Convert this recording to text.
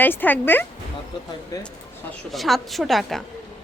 Price থাকবে মাত্র থাকবে 700 টাকা। 700 টাকা।